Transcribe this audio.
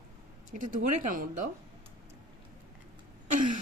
এটা ধরে কামড় দাও।